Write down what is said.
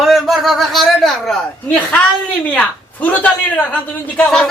Member চাচা, কারে ডাকরায়? তুমি খাল নি মিয়া, ফুরুত আলীরে ডাকরাম, তুমি জিকা করো।